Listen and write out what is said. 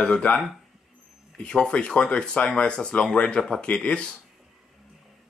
Also dann, ich hoffe, ich konnte euch zeigen, was das Long Ranger Paket ist.